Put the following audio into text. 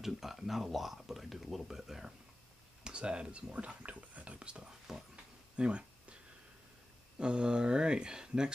Not a lot, but I did a little bit there. So I added some more time to it, that type of stuff. But anyway. All right, next.